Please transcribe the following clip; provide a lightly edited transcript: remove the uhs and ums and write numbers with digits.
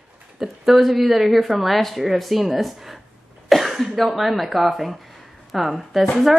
Those of you that are here from last year have seen this. Don't mind my coughing. This is our